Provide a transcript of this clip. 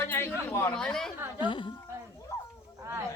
ใหญ่คือบ่ล่ะ